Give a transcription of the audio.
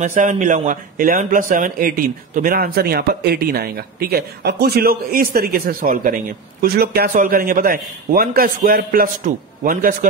मैं 7 मिलाऊंगा, 11 प्लस 7 18, तो मेरा आंसर यहाँ पर 18 आएगा, ठीक है। अब कुछ लोग इस तरीके से सॉल्व करेंगे, कुछ लोग क्या सॉल्व करेंगे पता है, 1 का स्क्वायर प्लस 2, 1 का स्क्वायर।